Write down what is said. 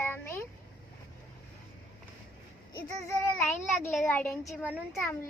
आम्ही. इथं जरा लाईन लागले गाड्यांची म्हणून थांबलो.